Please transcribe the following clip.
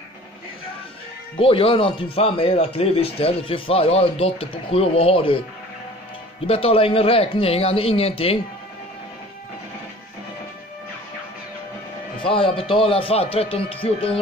Gå och gör någonting fan med ert liv istället. För fan, jag har en dotter på 7 år, vad har du? Du betalar ingen räkning, ingenting. Fan, jag betalar fan 1300-1400.